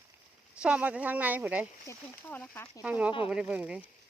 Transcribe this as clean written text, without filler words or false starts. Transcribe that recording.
ซ่อมมาแต่ทางในผู้ใด เห็ดเพิ่งเข้านะคะ ทางนอกผมไม่ได้เบิ่งเลย